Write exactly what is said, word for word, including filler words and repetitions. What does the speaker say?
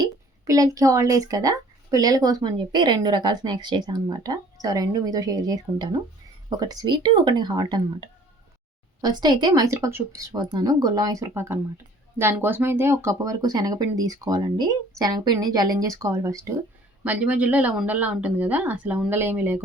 పిల్లలకి హాలిడేస్ కదా, పిల్లల కోసం అని చెప్పి రెండు రకాల స్నాక్స్ చేశాను అనమాట. సో రెండు మీతో షేర్ చేసుకుంటాను. ఒకటి స్వీట్, ఒకటి హాట్ అనమాట. ఫస్ట్ అయితే మైసూర్పాక్ చూపించబోతున్నాను, గుల్ల మైసూర్పాక్ అనమాట. దానికోసం అయితే ఒక కప్పు వరకు శనగపిండి తీసుకోవాలండి. శనగపిండిని జల్లించేసుకోవాలి ఫస్ట్. మధ్య మధ్యలో ఇలా ఉండల్లా ఉంటుంది కదా, అసలు ఉండలు ఏమీ లేకుండా.